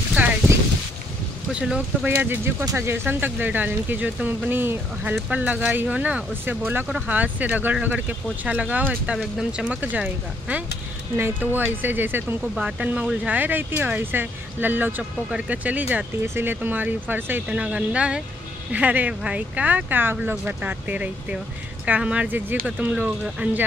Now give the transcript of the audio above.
का है जी। कुछ लोग तो भैया जिज्जी को सजेशन तक दे डालें कि जो तुम अपनी हेल्पर लगाई हो ना, उससे बोला करो हाथ से रगड़ रगड़ के पोछा लगाओ, तब एकदम चमक जाएगा, हैं। नहीं तो वो ऐसे जैसे तुमको बातन में उलझाए रहती है, ऐसे लल्लो चप्पो करके चली जाती है, इसीलिए तुम्हारी फर्श इतना गंदा है। अरे भाई, का का आप लोग बताते रहते हो, का हमार जिज्जी को तुम लोग अनजान।